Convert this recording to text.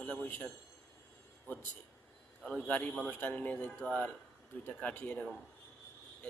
পয়লা বৈশাখ হচ্ছে, কারণ ওই গাড়ি মানুষ টানে নিয়ে যেত আর দুইটা কাঠি এরকম।